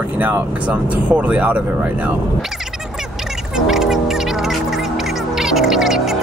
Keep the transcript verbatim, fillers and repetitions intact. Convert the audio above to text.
Working out because I'm totally out of it right now.